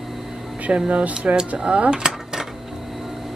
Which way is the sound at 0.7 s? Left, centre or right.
Right.